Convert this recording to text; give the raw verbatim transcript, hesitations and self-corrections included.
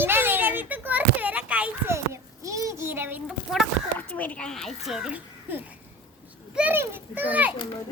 ചീരവിത്ത് കുറച്ച് പേരെ കഴിച്ചു തരും. ഈ ചീരവിത്ത് കൂടെ കുറച്ച് പേര് കഴിച്ചു തരും. ഇത്രയും വിത്തുകൾ.